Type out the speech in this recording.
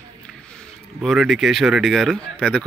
బోరెడ్డి కేశవరెడ్డి గారు పెద్ద.